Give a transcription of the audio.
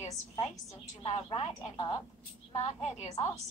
Is facing to my right and up. My head is also.